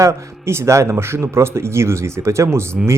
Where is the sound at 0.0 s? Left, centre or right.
Right.